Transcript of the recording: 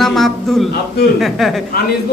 নাম আব্দুল। আব্দুল আনিস।